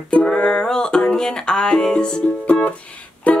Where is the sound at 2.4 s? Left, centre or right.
Left.